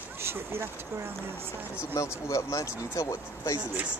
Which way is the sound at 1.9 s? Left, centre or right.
Left.